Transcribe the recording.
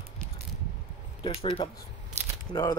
There's Fruity Pebbles. No.